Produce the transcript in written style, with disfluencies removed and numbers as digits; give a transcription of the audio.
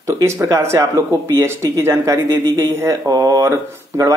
तो इस प्रकार से आप लोग को पीएसटी की जानकारी दे दी गई है और गढ़वाल।